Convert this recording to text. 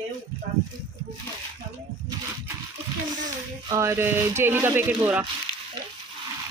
और जेली का पैकेट हो रहा।